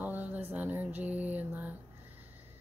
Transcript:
All of this energy and that.